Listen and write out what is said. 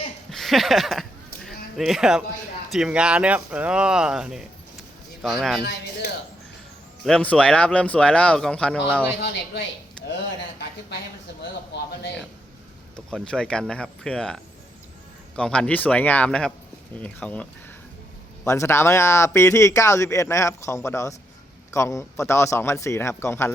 นี่ครับทีมงานนะครับอ๋อนี่ กองงาน ไม่เลิก เริ่มสวยแล้วครับเริ่มสวยแล้วกองพันของเรา ท่อเหล็กด้วย เออนะตัดขึ้นไปให้มันเสมอกับขอบมันเลย ทุกคนช่วยกันนะครับ เพื่อกองพันที่สวยงามนะครับนี่ของวันสถาปนาปีที่ 91 นะครับ ของปตกองปต2004นะครับกองพัน